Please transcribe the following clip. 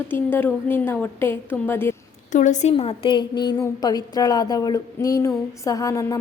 ತಿಂದರೂ ನಿನ್ನ ಹೊಟ್ಟೆ ತುಂಬದಿರಲಿ. ತುಳಸಿ ಮಾತೆ, ನೀನು ಪವಿತ್ರಳಾದವಳು. ನೀನು ಸಹ ನನ್ನ.